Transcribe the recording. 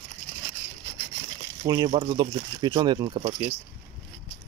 Ogólnie bardzo dobrze przypieczony ten kebab jest.